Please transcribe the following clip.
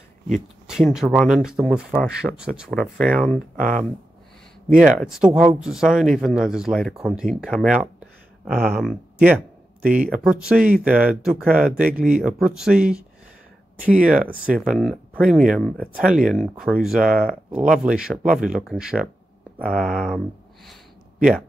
You tend to run into them with fast ships, that's what I've found. Yeah, it still holds its own, even though there's later content come out. Yeah, the Abruzzi, the Duca degli Abruzzi, Tier 7 Premium Italian cruiser, lovely ship, lovely looking ship. Yeah.